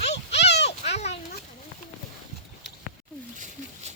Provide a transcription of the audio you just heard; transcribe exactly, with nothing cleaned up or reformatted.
આ લાઈનમાં.